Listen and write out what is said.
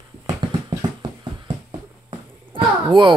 Whoa.